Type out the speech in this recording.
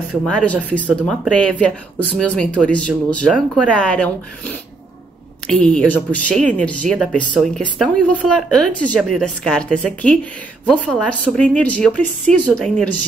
Filmar, eu já fiz toda uma prévia, os meus mentores de luz já ancoraram e eu já puxei a energia da pessoa em questão e vou falar, antes de abrir as cartas aqui, vou falar sobre a energia. Eu preciso da energia.